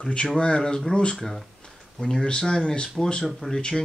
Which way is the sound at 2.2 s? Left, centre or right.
Left.